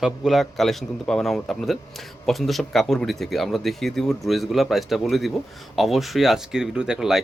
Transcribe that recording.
সবগুলা কালেকশন কিন্তু পাবেন আপনাদের পছন্দ সব কাপড় বিডি থেকে। আমরা দেখিয়ে দিব ড্রেসগুলো, প্রাইসটা বলে দিব। অবশ্যই আজকের ভিডিওতে একটা লাইক।